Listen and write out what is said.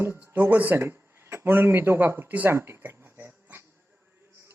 दोघंच जण आहेत, म्हणून मी दोघापुरतीच आमटी करणार आहे. आता.